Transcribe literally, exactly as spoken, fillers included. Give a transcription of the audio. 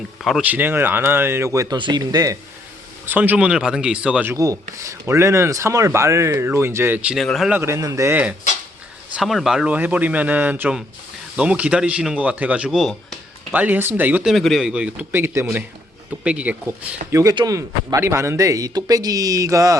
바로 진행을 안 하려고 했던 수입인데 선주문을 받은 게 있어가지고 원래는 삼월 말로 이제 진행을 하려 그랬는데 삼월 말로 해버리면은 좀 너무 기다리시는 것 같아가지고 빨리 했습니다. 이것 때문에 그래요. 이거, 이거 뚝배기 때문에. 뚝배기 gecko. 요게 좀 말이 많은데 이 뚝배기가.